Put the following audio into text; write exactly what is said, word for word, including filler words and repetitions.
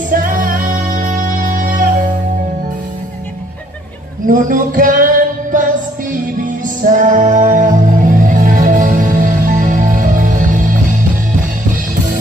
Nunukan pasti bisa.